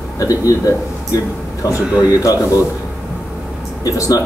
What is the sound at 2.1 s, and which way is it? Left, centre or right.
Speech, left.